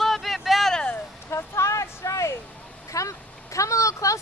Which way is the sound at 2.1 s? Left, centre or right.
Left.